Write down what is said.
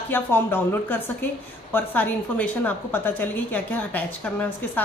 कि आप form download कर सकें और सारी इन्फॉर्मेशन आपको पता चल गई क्या क्या अटैच करना है उसके साथ।